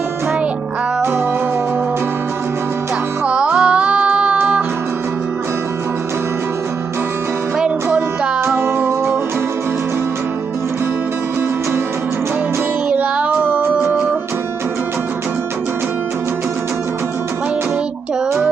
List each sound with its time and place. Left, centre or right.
3.2 s music: centre
8.5 s music: right
12.9 s child singing: right